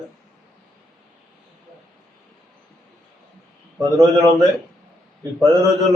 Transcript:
10 రోజులు ఉంది. ఈ 10 రోజుల్లో.